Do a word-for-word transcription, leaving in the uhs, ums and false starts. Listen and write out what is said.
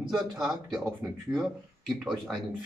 Unser Tag der offenen Tür gibt euch einen